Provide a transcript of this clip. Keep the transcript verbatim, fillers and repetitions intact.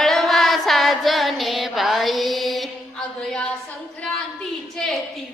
वळवा साजने बाई. अगया संक्रांतीचे.